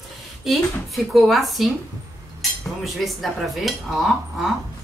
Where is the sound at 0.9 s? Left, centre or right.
Centre.